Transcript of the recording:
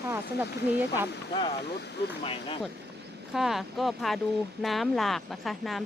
ค่ะสำหรับคลิปนี้ยายจ๋า ถ้ารถรุ่นใหม่นะ ค่ะ ก็พาดูน้ำหลากนะคะ น้ำ